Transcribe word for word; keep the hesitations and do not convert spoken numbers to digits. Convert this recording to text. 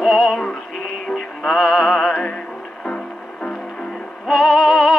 Walls each night.